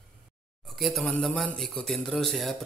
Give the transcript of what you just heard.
Oke teman-teman, ikutin terus ya.